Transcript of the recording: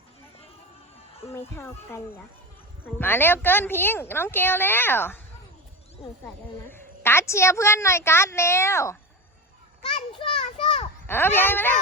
ไม่เท่ากันเหรอ มาเร็วเกินพิงค์น้องเกลแล้ว หนูใส่เลยนะ กัดเชียร์เพื่อนหน่อยกัดเร็ว กันสู้สู้ เออพี่ไอมาแล้ว